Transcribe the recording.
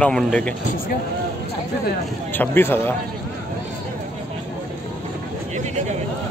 मुंडे के 26,000।